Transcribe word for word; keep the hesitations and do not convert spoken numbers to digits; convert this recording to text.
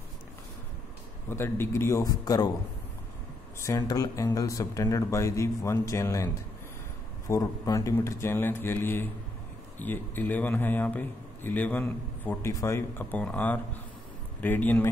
होता है degree of curve, central angle subtended by the one chain length. For twenty meter chain length के लिए ये eleven है, यहाँ पे eleven forty five upon R radian में।